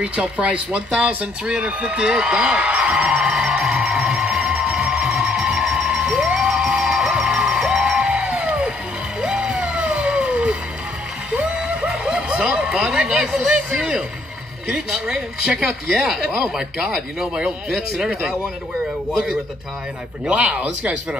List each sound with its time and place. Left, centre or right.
0.0 s speech: right
1.4 s a sound: right
6.4 s music: right
9.2 s a sound: centre
12.0 s snicker: right
12.7 s speech: right
14.9 s speech: right
17.9 s speech: centre
20.2 s speech: right